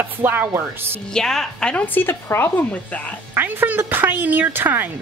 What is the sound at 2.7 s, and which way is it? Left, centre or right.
Speech, left.